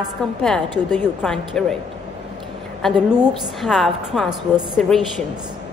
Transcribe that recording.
As compared to the uterine curette, and the loops have transverse serrations.